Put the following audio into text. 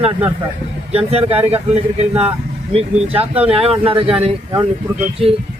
అంటున్నారు సార్. జనసేన కార్యకర్తల దగ్గరికి వెళ్ళినా మీకు మేము చేస్తాం న్యాయం అంటున్నారు. కానీ ఏమన్నా ఇప్పుడు వచ్చి